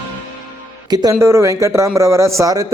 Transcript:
Kittandur ವೆಂಕಟರಾಮ್ರವರ ಸಾರಥ್ಯ.